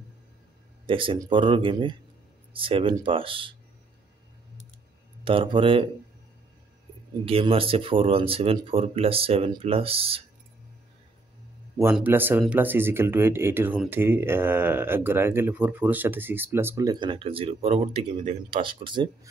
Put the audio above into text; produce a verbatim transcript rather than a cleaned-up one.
দেখছেন পরের গেমে সেভেন পাস। তারপরে গেম আসছে four one seven, four plus seven plus one plus seven plus is equal to eight, এইটের হোম থ্রি, এক ঘর আগে গেলে ফোর, ফোরের সাথে সিক্স প্লাস করলে এখানে একটা জিরো। পরবর্তী গেমে দেখেন পাস করছে।